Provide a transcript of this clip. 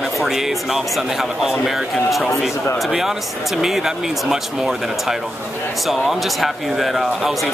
48s, and all of a sudden they have an All-American trophy. To be honest, to me, that means much more than a title. So I'm just happy that I was able